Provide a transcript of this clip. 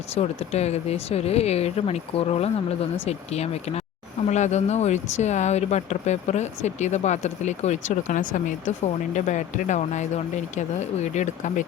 ഒഴിച്ച് കൊടുത്തിട്ട് ഏകദേശം ഒരു 7 മണിക്കൂറോളം നമ്മളിതൊന്ന് സെറ്റ് ചെയ്യാൻ വെക്കണം. നമ്മളതൊന്ന് ഒഴിച്ച് ആ ഒരു butter paper set ചെയ്ത പാത്രത്തിലേക്ക് ഒഴിച്ചു കൊടുക്കുന്ന സമയത്ത് ഫോണിന്റെ ബാറ്ററി ഡൗൺ ആയതുകൊണ്ട് എനിക്കത് വീഡിയോ എടുക്കാൻ പറ്റി.